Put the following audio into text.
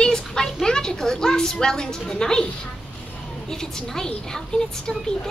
Is quite magical. It lasts well into the night. If it's night, how can it still be day?